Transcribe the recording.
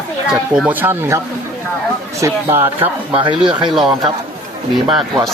จัดโปรโมชั่นครับ 10 บาทครับ มาให้เลือกให้ลองครับ มีมากกว่า